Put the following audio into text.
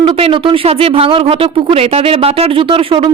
রূপে নতুন সাজে ভাঙড় ঘটকপুকুরে তাদের বাটার জুতোর শোরুম।